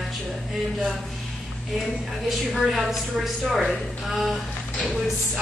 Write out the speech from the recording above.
And I guess you heard how the story started. It was.